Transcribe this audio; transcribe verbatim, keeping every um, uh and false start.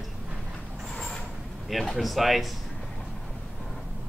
And precise.